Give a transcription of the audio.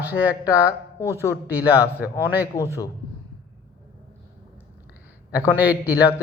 পাশে একটা উঁচু টিলা আছে, অনেক উঁচু। এখন এই টিলাতে।